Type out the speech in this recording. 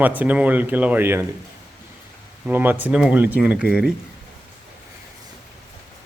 മച്ചിന്റെ മുകളിലേക്കുള്ള വഴിയാണിത്. നമ്മൾ മച്ചിന്റെ മുകളിലേക്ക് ഇങ്ങനെ കയറി.